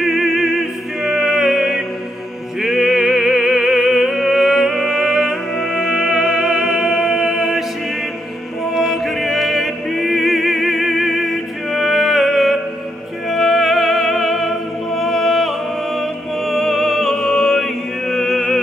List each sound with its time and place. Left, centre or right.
0.0 s music: centre
8.7 s music: centre